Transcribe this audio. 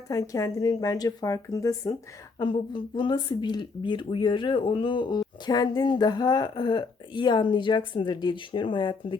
Zaten kendinin bence farkındasın. Ama bu nasıl bir uyarı, onu kendin daha iyi anlayacaksındır diye düşünüyorum hayatındaki.